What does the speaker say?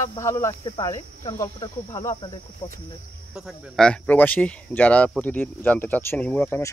ভালো লাগতে পারে, কারণ গল্পটা খুব ভালো, আপনাদের খুব পছন্দের। হ্যাঁ, প্রবাসী যারা প্রতিদিন জানতে চাচ্ছেন হিমু আকরামের।